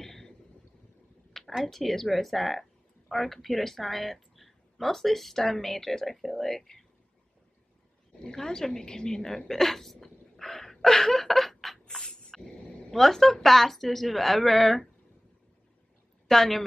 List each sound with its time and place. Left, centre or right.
0.0 s vehicle: centre
1.6 s speech: centre
8.2 s a woman's voice: centre
12.0 s a sound: centre
12.9 s speech: centre
16.3 s a woman's voice: centre